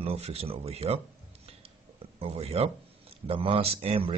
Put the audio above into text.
No friction over here. Over here, the mass m.